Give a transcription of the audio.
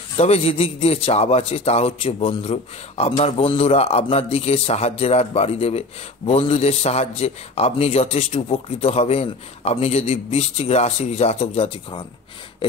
তবে যেদিক দিয়ে চাপ আছে তা হচ্ছে বন্ধু। আপনার বন্ধুরা আপনার দিকে সাহায্যের হাত বাড়িয়ে দেবে। বন্ধুদের সাহায্যে আপনি যথেষ্ট উপকৃত হবেন আপনি যদি বৃশ্চিক রাশির জাতক জাতিক হন।